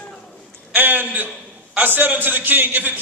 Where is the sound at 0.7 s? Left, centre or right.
Right.